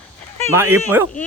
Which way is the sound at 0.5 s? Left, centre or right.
Right.